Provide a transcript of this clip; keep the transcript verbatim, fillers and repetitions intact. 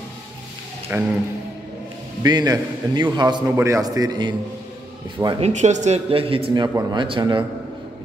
And being a, a new house nobody has stayed in, if you are interested, just hit me up on my channel.